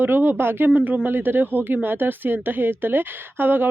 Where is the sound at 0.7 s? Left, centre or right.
Right.